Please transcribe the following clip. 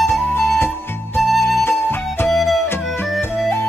(no speech)